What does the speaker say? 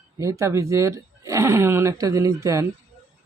এই তাবিজের এমন একটা জিনিস দেন।